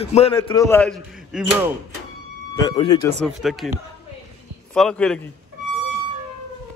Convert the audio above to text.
Mano, é trollagem. Irmão. É, ô, gente, a Sophie tá aqui. Fala com ele aqui.